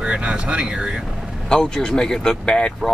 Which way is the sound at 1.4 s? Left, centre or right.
Centre.